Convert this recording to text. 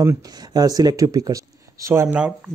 selective pickers. So I'm now